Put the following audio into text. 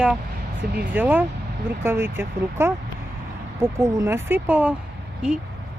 Я собі взяла в рукавицях, рука, по колу насипала і.